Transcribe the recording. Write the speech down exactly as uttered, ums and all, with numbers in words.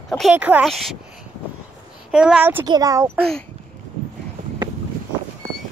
Okay, Crash. You're allowed to get out.